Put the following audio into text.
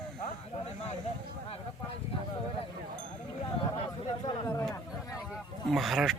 Maharashtra.